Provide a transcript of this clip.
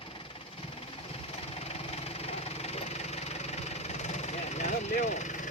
เนี่ยอย่าเริ่มเร็ว